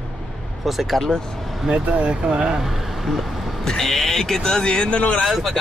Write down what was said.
José Carlos. Neta, es camarada. Ey, ¿qué estás haciendo? No grabes para acá.